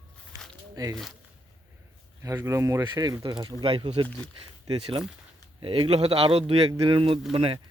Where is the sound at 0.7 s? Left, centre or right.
Centre.